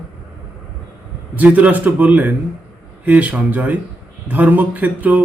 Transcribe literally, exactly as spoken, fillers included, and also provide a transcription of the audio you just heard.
ধৃতরাষ্ট্র বললেন, হে সঞ্জয়, ধর্মক্ষেত্র।